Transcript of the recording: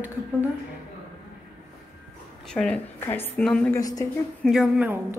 Kapalı. Şöyle karşısından da göstereyim. Gömme oldu.